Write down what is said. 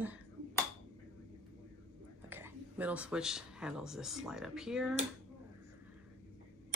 Okay, middle switch handles this light up here.